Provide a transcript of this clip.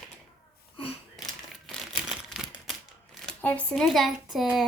Hepsini döktüm.